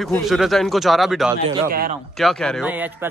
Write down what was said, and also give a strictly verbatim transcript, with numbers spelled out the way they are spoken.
खूबसूरत है, इनको चारा भी डालते हैं ना। कह रहा हूँ। क्या कह रहे हो?